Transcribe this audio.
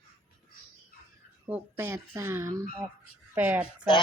683 683